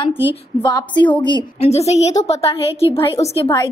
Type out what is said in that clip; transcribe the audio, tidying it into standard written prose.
की वापसी होगी, जिसे ये तो पता है कि भाई उसके भाई।